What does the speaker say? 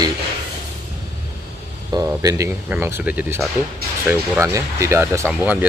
Bending memang sudah jadi satu sesuai ukurannya, tidak ada sambungan.